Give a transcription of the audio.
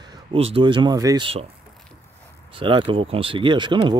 os dois de uma vez só. Será que eu vou conseguir? Acho que eu não vou.